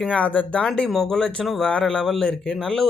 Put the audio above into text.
அதை தாண்டி முகலட்சணம் வேறு லெவலில் இருக்குது. நல்ல.